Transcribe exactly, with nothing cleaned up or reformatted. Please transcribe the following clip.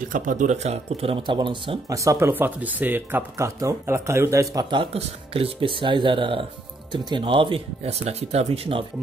De capa dura que a Culturama tava lançando, mas só pelo fato de ser capa cartão, ela caiu dez patacas. Aqueles especiais era trinta e nove, essa daqui tá vinte e nove.